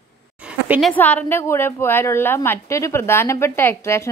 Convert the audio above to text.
പിന്നെ സാറിന്റെ കൂടെ പോയാലുള്ള മറ്റൊരു പ്രധാനപ്പെട്ട അട്രാക്ഷൻ.